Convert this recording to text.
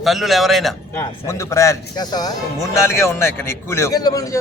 తల్లులు ఎవరైనా ముందు ప్రయారిటీ. 3-4 ఉన్నాయి ఇక్కడ, ఎక్కువ లేవు.